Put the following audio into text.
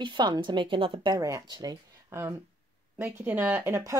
Be fun to make another beret actually. Make it in a